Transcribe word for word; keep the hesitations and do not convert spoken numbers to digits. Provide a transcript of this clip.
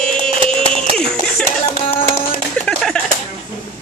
Sailor Moon.